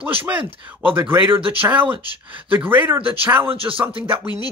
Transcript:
Well, the greater the challenge. The greater the challenge is something that we need.